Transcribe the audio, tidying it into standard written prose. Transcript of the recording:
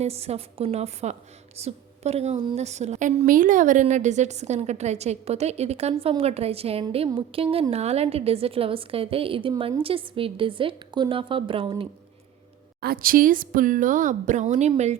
Of kunafa సూపర్గా ఉంది అసలు. అండ్ మీలో ఎవరైనా డెజర్ట్స్ కనుక ట్రై చేయకపోతే ఇది కన్ఫర్మ్గా ట్రై చేయండి. ముఖ్యంగా నాలాంటి డెజర్ట్ లవర్స్కి అయితే ఇది మంచి sweet dessert kunafa brownie. ఆ చీజ్ పుల్లో ఆ బ్రౌనీ మెల్ట్.